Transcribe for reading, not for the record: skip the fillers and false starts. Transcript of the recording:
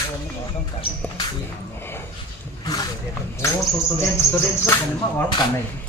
โอ้ตัวเด่นตัวเด่นกันมาออกกันเลย